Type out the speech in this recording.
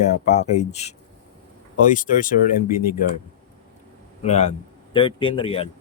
Package. Oyster sauce and vinegar. Ayan. 13 riyal.